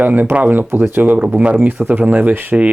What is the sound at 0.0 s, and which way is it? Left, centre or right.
Speech, right.